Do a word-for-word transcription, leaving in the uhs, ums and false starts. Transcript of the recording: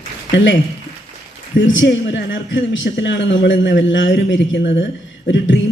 അല്ലേ? തീർച്ചയായും ഒരു അനർഘ നിമിഷത്തിലാണ് നമ്മൾ ഇന്ന് എല്ലാവരും ഇരിക്കുന്നത്. ഒരു ഡ്രീം.